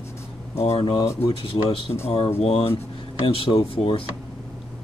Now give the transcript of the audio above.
R0, which is less than R1, and so forth.